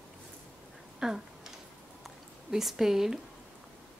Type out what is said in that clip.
O espelho.